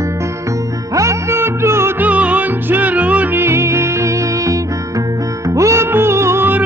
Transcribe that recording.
A nuddu tu 'un ci duni, puru